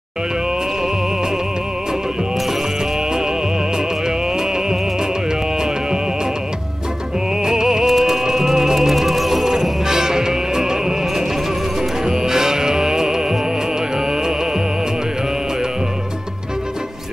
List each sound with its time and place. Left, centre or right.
7.4 s music: right
7.8 s music: centre
9.8 s music: right